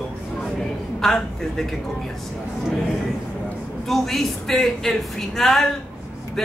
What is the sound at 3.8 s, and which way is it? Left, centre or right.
A woman's voice, centre.